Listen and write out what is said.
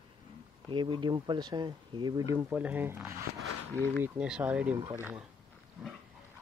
ये भी डिम्पल्स हैं, ये भी डिम्पल हैं, ये भी इतने सारे डिम्पल हैं।